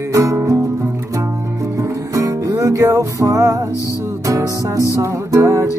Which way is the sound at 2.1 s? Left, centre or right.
Right.